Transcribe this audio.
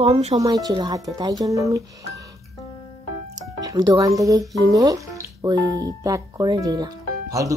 কম সময় ছিল হাতে, তাই জন্য আমি দোকান থেকে কিনে ওই প্যাক করে নিলাম। ফালতু।